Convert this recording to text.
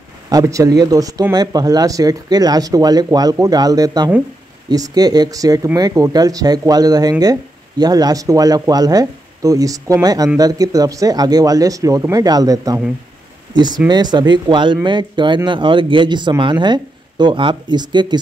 अब चलिए दोस्तों, मैं पहला सेट के लास्ट वाले कॉइल को डाल देता हूँ। इसके एक सेट में टोटल 6 कॉइल रहेंगे। यह लास्ट वाला कॉइल है तो इसको मैं अंदर की तरफ से आगे वाले स्लॉट में डाल देता हूँ। इसमें सभी कॉइल में टर्न और गेज समान है, तो आप इसके किसी